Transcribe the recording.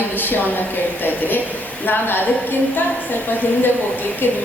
ವಿಷಯವನ್ನು ಕೇಳ್ತಾ ಇದ್ದೀರಿ. ನಾನು ಅದಕ್ಕಿಂತ ಸ್ವಲ್ಪ ಹಿಂದೆ ಹೋಗಲಿಕ್ಕೆ.